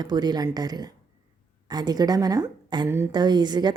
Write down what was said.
పూరీలు అంటారు. అది కూడా మనం ఎంతో ఈజీగా.